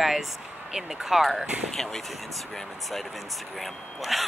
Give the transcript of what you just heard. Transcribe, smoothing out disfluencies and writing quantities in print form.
Guys in the car. I can't wait to Instagram inside of Instagram.